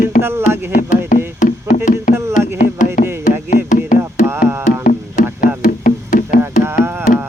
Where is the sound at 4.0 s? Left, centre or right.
Right.